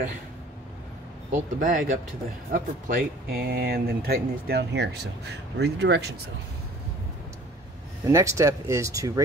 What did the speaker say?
Bolt the bag up to the upper plate and then tighten these down here. So read the directions though. The next step is to